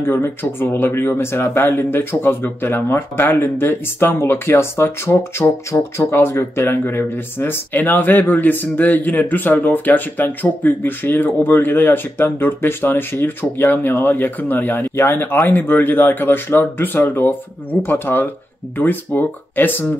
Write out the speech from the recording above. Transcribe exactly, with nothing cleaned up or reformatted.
Görmek çok zor olabiliyor. Mesela Berlin'de çok az gökdelen var. Berlin'de İstanbul'a kıyasla çok çok çok çok az gökdelen görebilirsiniz. N R W bölgesinde yine Düsseldorf gerçekten çok büyük bir şehir ve o bölgede gerçekten dört beş tane şehir çok yan yanalar, yakınlar yani. Yani aynı bölgede arkadaşlar Düsseldorf, Wuppertal, Duisburg, Essen.